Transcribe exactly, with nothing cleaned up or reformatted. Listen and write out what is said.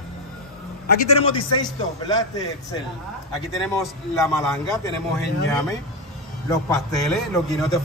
Aquí tenemos The Stuff, ¿verdad? Este Excel. Aquí tenemos la malanga, tenemos el ñame, los pasteles, los guinotes.